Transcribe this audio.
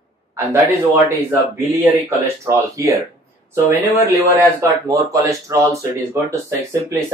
And that is what is a biliary cholesterol here. So whenever liver has got more cholesterol, so it is going to simply